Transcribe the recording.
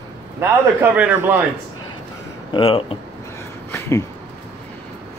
Now they're covering her blinds. Yeah.